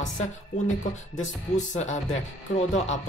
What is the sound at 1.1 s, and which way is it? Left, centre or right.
Speech, left.